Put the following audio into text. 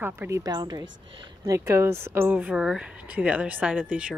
Property boundaries, and it goes over to the other side of these.